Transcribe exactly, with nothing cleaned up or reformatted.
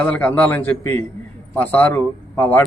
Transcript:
పేదలకు అందాలని చెప్పి మా సారు మా వార్డు.